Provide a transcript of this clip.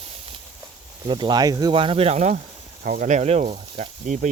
รถหลายก็คือว่าเนาะพี่น้องเนาะ เขาก็แล้วเร็วก็ดีไป